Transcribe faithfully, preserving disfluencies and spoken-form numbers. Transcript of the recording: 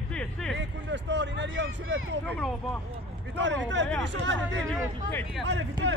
E kundërshtarin Erion, këshyre topin. Vitale, Vitale, ti hajde, ti. Hajde, Vitale.